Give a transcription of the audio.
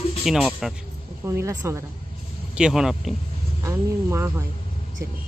কি নাম আপনার? প্রমীলা সাঁতরা। কে হন আপনি? আমি মা হয় ছেলে।